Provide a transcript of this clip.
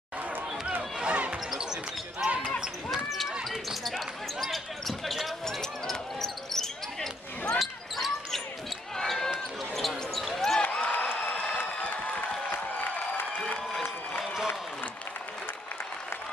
Let's see if they get it in. Let's see. 3 points for Paul Tong.